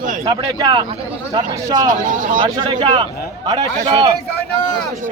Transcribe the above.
26 টাকা, 2600, 800 টাকা, 250।